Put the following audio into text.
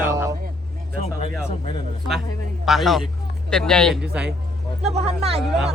ครับ ไป ปลาเข้าเต้นใหญ่ อยู่ไส แล้วบ่ทันมาอยู่แล้ว